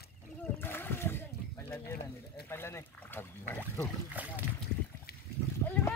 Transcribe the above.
পাল্লা দিয়ে দেন, পাল্লা নেই।